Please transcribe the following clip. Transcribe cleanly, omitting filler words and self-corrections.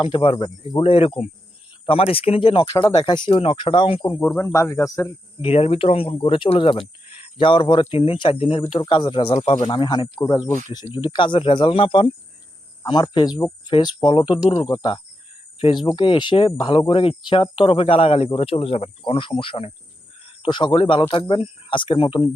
জানতে পারবেন এগুলো এরকম। তো আমার স্ক্রিনে যে নকশাটা দেখাইছি ওই নকশাটা অঙ্কন করবেন, বাঁশ গাছের ঘিরার ভিতর অঙ্কন করে চলে যাবেন। যাওয়ার পরে 3 দিন 4 দিনের ভিতর কাজের রেজাল্ট পাবেন। আমি হানিফ কবিরাজ বলতেছি, যদি কাজের রেজাল্ট না পান আমার Facebook page follow তো দূরের কথা, ফেসবুকে এসে ভালো করে ইচ্ছার তরফে গালাগালি করে চলে যাবেন, কোনো সমস্যা নেই। তো সকলেই ভালো থাকবেন। আজকের মতন।